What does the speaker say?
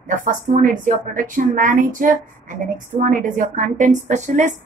The first one is your production manager, and the next one it is your content specialist.